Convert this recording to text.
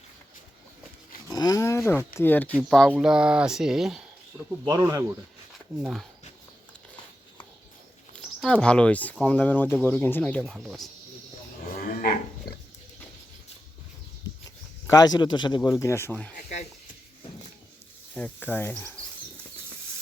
আর তুই আর কি পাগুলা আছে। ওটা খুব বড় হয় ওটা। না, হ্যাঁ ভালো হয়েছে, কম দামের মধ্যে গরু কিনছেন, ওইটা ভালো হয়েছে। কাজ ছিল তোর সাথে গরু কেনার সময়? একাই।